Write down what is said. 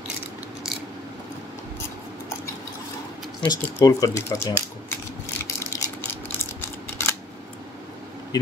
हम इसको खोल कर दिखाते हैं आपको। ये।